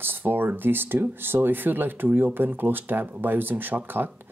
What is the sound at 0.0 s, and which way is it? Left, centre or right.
Speech, right.